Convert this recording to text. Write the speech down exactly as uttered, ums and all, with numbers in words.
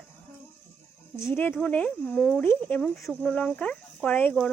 জিরে, ধনে, মৌরি এবং শুকনো লঙ্কা কড়াইয়ে গরম।